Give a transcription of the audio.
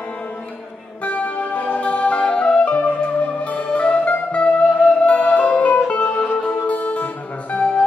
Terima kasih.